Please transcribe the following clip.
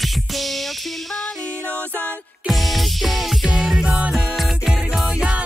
Keok silmal ilusal, kes kergolõ, kergo.